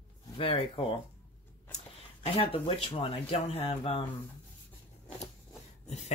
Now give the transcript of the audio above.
Very cool. I have the witch one. I don't have the